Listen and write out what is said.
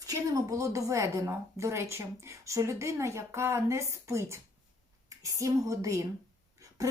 Вченими було доведено, до речі, що людина, яка не спить 7 годин,